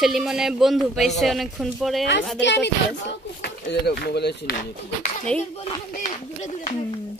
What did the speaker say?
লিমনের বন্ধু পাইছে অনেকক্ষণ পরে, আদর করতেছে। মোবাইলে। এই।